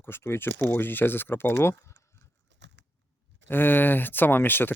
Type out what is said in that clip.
Kosztuje, czy półoś dzisiaj ze Skropolu. Co mam jeszcze?